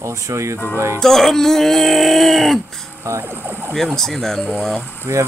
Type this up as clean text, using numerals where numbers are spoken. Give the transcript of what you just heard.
I'll show you the way. The moon! Hi. We haven't seen that in a while. We